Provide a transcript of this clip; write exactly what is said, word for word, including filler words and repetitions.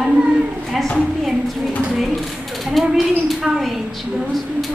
One week S C P, and it's really great. And I really encourage those people.